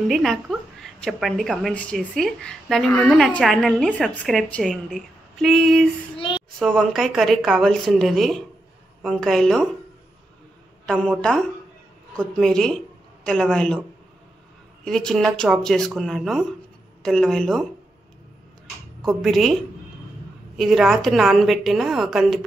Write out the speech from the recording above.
నాకు చెప్పండి కమెంట్స్ చేసి. దాని ముందు నా ఛానల్ని సబ్స్క్రైబ్ చేయండి ప్లీజ్. సో వంకాయ కర్రీ కావాల్సిండేది వంకాయలు, టమోటా, కొత్తిమీర, తెల్లవాయలు. ఇది చిన్నగా చాప్ చేసుకున్నాను తెల్లవాయలు, కొబ్బరి, ఇది రాత్రి నానబెట్టిన కంది.